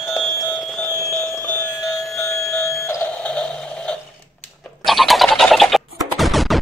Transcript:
(no speech)